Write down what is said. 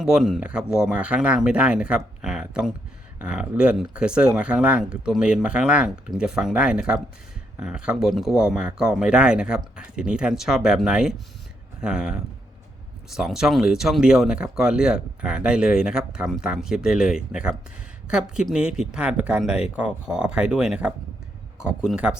บนนะครับวอมาข้างล่างไม่ได้นะครับต้อง เลื่อน cursor มาข้างล่างตัว main มาข้างล่างถึงจะฟังได้นะครับ ข้างบนก็วอมาก็ไม่ได้นะครับทีนี้ท่านชอบแบบไหน สองช่องหรือช่องเดียวนะครับ ก็เลือกได้เลยนะครับทำตามคลิปได้เลยนะครับ ครับคลิปนี้ผิดพลาดประการใดก็ขออภัยด้วยนะครับ ขอบคุณครับ